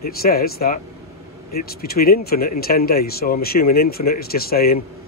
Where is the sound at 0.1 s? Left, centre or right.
Left.